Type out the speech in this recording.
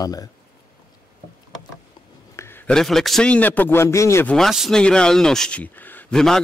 Refleksyjne pogłębienie własnej realności wymaga